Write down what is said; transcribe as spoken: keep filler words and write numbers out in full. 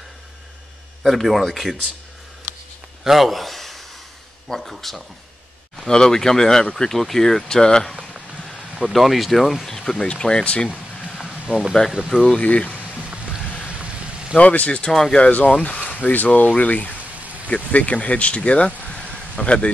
That'd be one of the kids. Oh well, might cook something. I thought we'd come down and have a quick look here at uh, what Donnie's doing. He's putting these plants in along the back of the pool here. Now obviously as time goes on, these will all really get thick and hedged together. I've had these